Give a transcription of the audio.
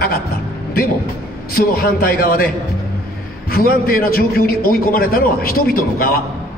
なかった。でもその反対側で不安定な状況に追い込まれたのは人々の側。